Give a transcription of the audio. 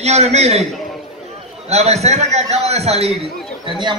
Señores, miren, la becerra que acaba de salir tenía